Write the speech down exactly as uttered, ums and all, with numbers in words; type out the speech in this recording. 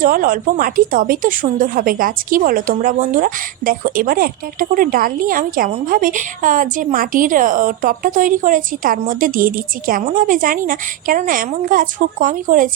জল, অল্প মাটি, তবেই তো সুন্দর হবে গাছ, কি বলো তোমরা বন্ধুরা? দেখো এবারে একটা একটা করে ডাল নিয়ে আমি কেমনভাবে যে মাটির টবটা তৈরি করেছি তার মধ্যে দিয়ে দিচ্ছি। কেমন হবে জানি না, কেননা এমন গাছ খুব কমই করেছি।